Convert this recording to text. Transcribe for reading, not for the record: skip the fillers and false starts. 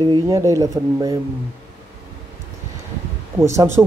Lưu ý nhé, đây là phần mềm của Samsung.